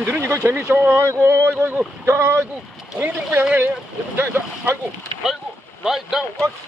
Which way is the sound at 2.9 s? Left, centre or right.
Right.